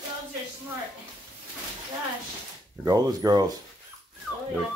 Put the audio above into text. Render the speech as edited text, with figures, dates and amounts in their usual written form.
Dogs are smart. Gosh. The Goldest girls. Oh, yeah.